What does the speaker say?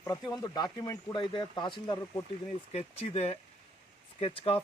ಪ್ರತಿಯೊಂದು ಡಾಕ್ಯುಮೆಂಟ್ ಕೂಡ ಇದೆ. ತಹಸೀಲ್ದಾರ್ ಕೊಟ್ಟಿದ್ದೀನಿ, ಸ್ಕೆಚ್ ಇದೆ, ಸ್ಕೆಚ್.